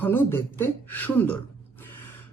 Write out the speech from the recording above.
এখনো দেখতে সুন্দর।